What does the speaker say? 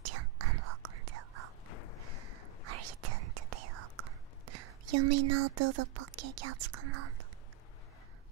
And welcome to How are you doing today? Welcome. You may now do the Pokécats command.